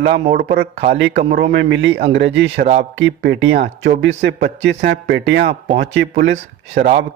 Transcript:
मोड़ पर खाली कमरों में मिली अंग्रेजी शराब की पेटियां, 24 से 25 हैं पेटियां, पहुंची पुलिस, शराब।